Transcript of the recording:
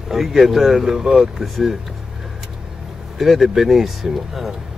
Minchia, entrare alle porte, sì. Ti vede benissimo. Ah.